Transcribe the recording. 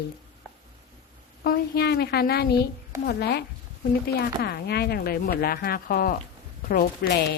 โอ้ยง่ายไหมคะหน้านี้ หมดแล้ว คุณนิตยาค่ะ ง่ายจังเลยหมดแล้ว5ข้อ ครบแล้ว